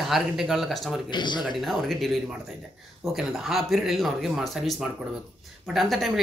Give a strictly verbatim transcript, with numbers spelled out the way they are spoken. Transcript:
ಆರು ಗಂಟೆಗೆಲ್ಲ ಕಸ್ಟಮರ್ ಕೇಳಿದ್ರು ಕೂಡ ಗಾಡಿನ ಅವ್ರಿಗೆ ಡೆಲಿವರಿ ಮಾಡ್ತಾಯಿದ್ದೆ. ಓಕೆನಾ? ಆ ಪೀರಿಯಡಲ್ಲಿ ನಾನು ಅವ್ರಿಗೆ ಮಾ ಸರ್ವಿಸ್ ಮಾಡಿಕೊಡ್ಬೇಕು. ಬಟ್ ಅಂಥ ಟೈಮಲ್ಲಿ.